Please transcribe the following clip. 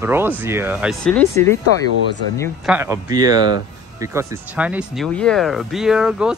Brosia. I silly thought it was a new kind of beer because it's Chinese New Year. Beer goes